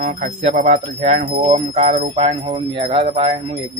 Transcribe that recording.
కశ్యపపాత్రధ్యాయ నమః. ఓం కాలరూపాయ నమః. ఓం మేఘాదపాయ నమః.